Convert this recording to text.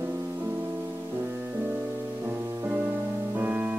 (no speech)